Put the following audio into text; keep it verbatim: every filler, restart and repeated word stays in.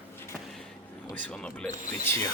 Ось воно, блядь, тече.